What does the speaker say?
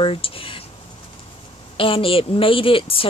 And it made it so